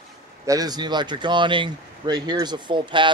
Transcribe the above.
That is an electric awning. Right here is a full